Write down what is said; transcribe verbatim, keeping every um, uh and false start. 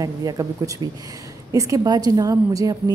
दिया, कभी कुछ भी। इसके बाद जनाब मुझे अपनी।